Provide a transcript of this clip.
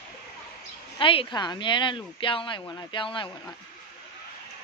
အဲ့ဒီအခါအမြဲတမ်းလူပြောင်းလိုက်ဝင်လိုက်ပြောင်းလိုက်ဝင်လိုက်။